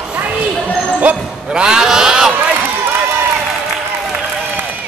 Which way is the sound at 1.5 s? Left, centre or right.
Centre.